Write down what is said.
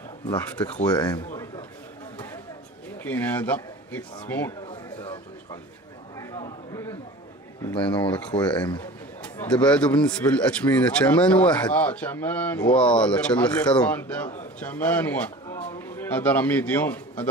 الله يحفظك خويا ايمن. كاين هذا X small. الله ينورك خويا ايمن. دابا هادو بالنسبة للاثمنه ثمن واحد. ثمن voilà حتى الآخر. ثمن واحد. هذا راه médium، هذا.